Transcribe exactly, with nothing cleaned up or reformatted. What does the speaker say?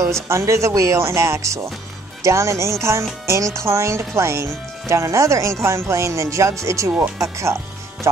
Goes under the wheel and axle, down an inclined, inclined plane, down another inclined plane, then jumps into a cup.